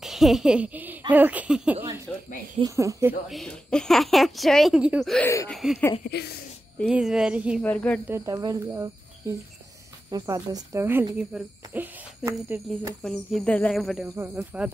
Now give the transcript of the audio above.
Okay. Don't shoot me. Don't shoot. I am showing you. He is where he forgot the towel of his my father's towel. He forgot. This is totally so funny. Hit the like button for my father.